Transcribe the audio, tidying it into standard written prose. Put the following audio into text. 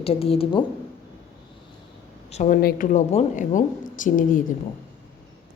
এটা দিয়ে দিব। সামান্য একটু লবণ এবং চিনি দিয়ে দেব।